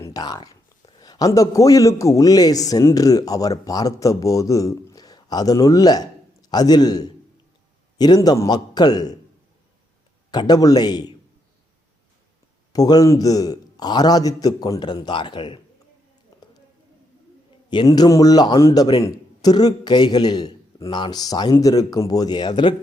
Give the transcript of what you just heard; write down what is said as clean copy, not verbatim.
கண்டார். அந்த கோயிலுக்கு உள்ளே சென்று அவர் பார்த்தபோது அதில் இருந்த மக்கள் கடவுளை புகழ்ந்து ஆராதித்துக் கொண்டிருந்தார்கள். என்றும் உள்ள ஆண்டவரின் திருக்கைகளில் நான் சாய்ந்திருக்கும் போது எதற்கு?